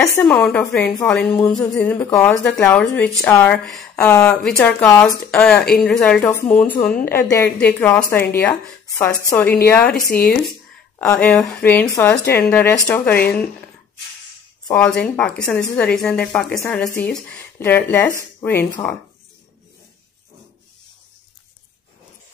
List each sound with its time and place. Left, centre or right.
0.0 s speech: centre
11.0 s speech: centre
14.7 s speech: centre